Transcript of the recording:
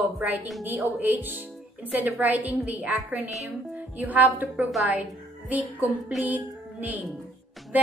Of writing DOH, instead of writing the acronym, you have to provide the complete name.